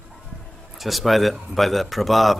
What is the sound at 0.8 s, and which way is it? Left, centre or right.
Speech, centre.